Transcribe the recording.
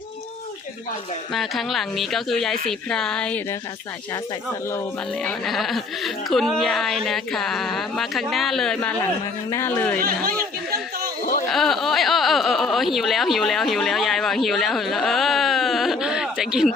มาข้างหลังนี้ก็คือยายสีไพรนะคะ สายช้าสายสโลมาแล้วนะคะคุณยายนะคะ มาข้างหน้าเลยมาหลังมาข้างหน้าเลยนะคะ เออโอ้ยโอ้ยโอ้ยโอ้ยโอ้ยหิวแล้วหิวแล้วหิวแล้วยายบอกหิวแล้วหิวแล้วเออ จะกิน